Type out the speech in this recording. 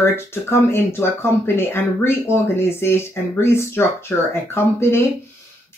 To come into a company and reorganize and restructure a company.